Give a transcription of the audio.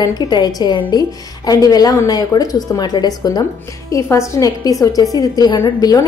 Try చేయండి. And ఇవి ఎలా ఉన్నాయో కూడా చూస్తూ మాట్లాడేసుకుందాం. ఈ first neck piece వచ్చేసి ఇది 300 బిలోనే.